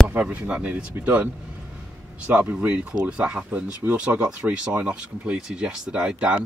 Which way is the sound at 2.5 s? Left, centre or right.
Centre.